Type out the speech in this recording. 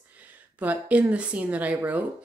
But in the scene that I wrote,